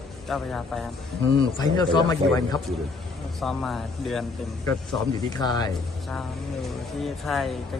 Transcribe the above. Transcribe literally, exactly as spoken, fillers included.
เจ้าพระยาไฟครับ อืมไฟต์นี้เราซ้อมมากี่วันครับ ซ้อมมาเดือนเต็ม ก็ซ้อมอยู่ที่ค่าย ซ้อมอยู่ที่ค่าย